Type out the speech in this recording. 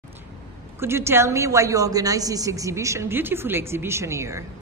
Could you tell me why you organize this exhibition, beautiful exhibition here?